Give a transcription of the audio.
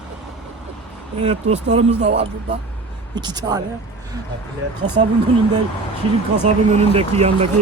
Evet, dostlarımız da var burada. İki tane. Kasabın önünde, Şirin kasabın önündeki yandaki.